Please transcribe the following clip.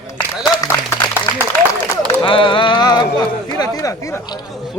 తీరా తీరా తీరా.